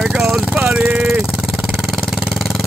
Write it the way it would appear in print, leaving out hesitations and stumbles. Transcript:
There goes Buddy.